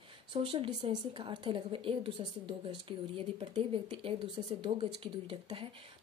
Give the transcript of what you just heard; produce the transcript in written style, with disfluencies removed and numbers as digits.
Social distancing का अर्थ है लगभग एक दूसरे से 2 गज की दूरी। यदि प्रत्येक व्यक्ति एक दूसरे से 2 गज की दूरी रखता है।